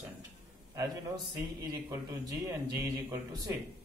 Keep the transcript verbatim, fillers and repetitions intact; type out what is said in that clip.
As you know, C is equal to G and G is equal to C.